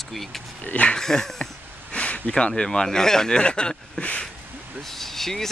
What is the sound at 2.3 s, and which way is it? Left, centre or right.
Speech, centre.